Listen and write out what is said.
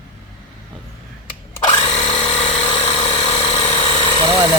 കുറവല്ലേ?